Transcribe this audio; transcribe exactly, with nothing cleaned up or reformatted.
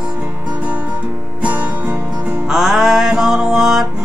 I don't want.